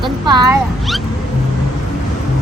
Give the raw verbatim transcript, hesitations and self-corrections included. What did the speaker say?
กันไป